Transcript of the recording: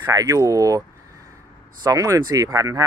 ขายอยู่ 24,500